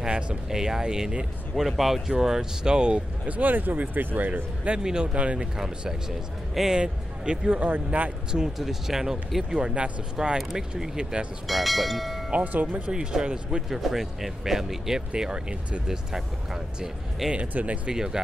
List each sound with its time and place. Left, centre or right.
0.0 s speech: centre
1.5 s speech: centre
3.3 s speech: right
4.6 s speech: centre
6.5 s speech: centre
6.8 s speech: centre
7.6 s speech: right
8.5 s speech: centre
11.4 s speech: centre
12.3 s speech: right
17.2 s speech: centre